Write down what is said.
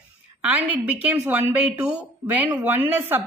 And it becomes 1 by 2 when 1 is